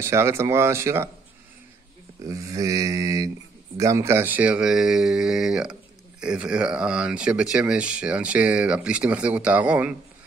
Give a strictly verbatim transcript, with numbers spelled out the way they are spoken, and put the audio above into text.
שהארץ אמרה שירה. וגם כאשר אנשי בית שמש, אנשי הפלישתים החזירו את הארון,